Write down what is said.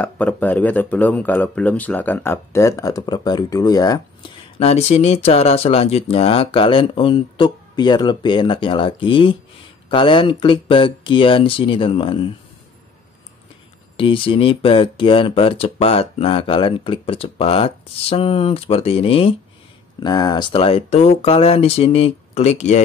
Perbarui atau belum? Kalau belum silahkan update atau perbarui dulu ya. Nah, di sini cara selanjutnya kalian untuk biar lebih enaknya lagi, kalian klik bagian sini teman-teman. Di sini bagian percepat. Nah, kalian klik percepat, seng seperti ini. Nah, setelah itu kalian di sini klik.